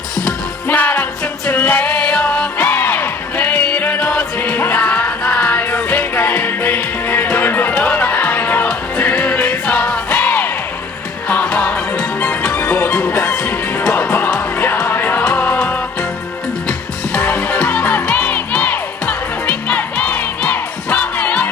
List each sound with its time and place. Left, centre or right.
0.7 s music: left
4.4 s music: left
17.2 s music: left